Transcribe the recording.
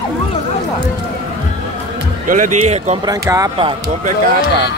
Yo les dije, compran capa, compren capa.